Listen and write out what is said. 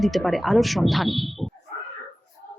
দিতে পারে আলোর সন্ধান।